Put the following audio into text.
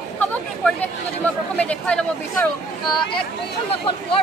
সামগ্ৰিক পৰিৱেশটো যদি মই প্ৰথমে দেখুৱাই ল'ব বিচাৰোঁ, এক উখল মাখল।